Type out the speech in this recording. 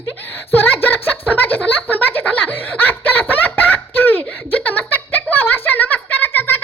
स्वराज्य रक्षक संभाजी झाला, संभाजी झाला. आजकाल असं म्हणतात की जिथं मस्तक टेकवावं अशा नमस्काराच्या जागा.